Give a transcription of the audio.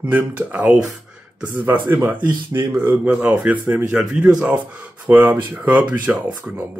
nimmt auf. Das ist was immer. Ich nehme irgendwas auf. Jetzt nehme ich halt Videos auf. Vorher habe ich Hörbücher aufgenommen.